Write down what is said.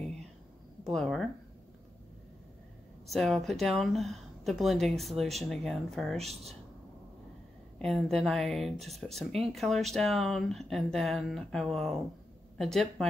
Blower. So I'll put down the blending solution again first, and then I just put some ink colors down, and then I dip my